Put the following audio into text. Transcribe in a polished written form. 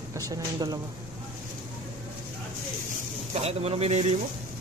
Kasya na yung dalawa. Bakit mo nang binili mo?